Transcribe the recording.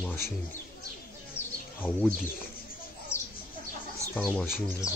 Mașini. Audi. Stau mașinile.